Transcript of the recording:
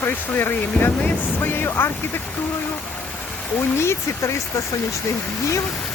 Прийшли римляни з своєю архітектурою. У Ніці 300 сонячних днів.